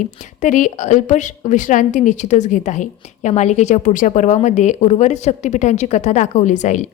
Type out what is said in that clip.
तरी अल्प विश्रांती निश्चितच घेत आहे. या मालिकेच्या पुढच्या पर्वामध्ये उर्वरित शक्तिपीठांची कथा दाखवली जाईल.